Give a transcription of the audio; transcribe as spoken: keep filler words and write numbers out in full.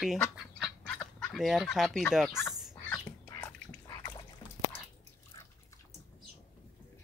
They are happy ducks.